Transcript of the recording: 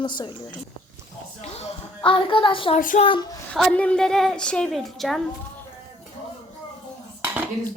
Söylüyorum. Arkadaşlar, şu an annemlere şey vereceğim. Deniz.